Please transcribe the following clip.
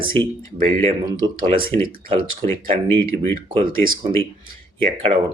వెళ్లే ముందు తులసిని తలుచుకుని కన్నీటి వీడ్కోలు తీసుకుంది. ఎక్కడ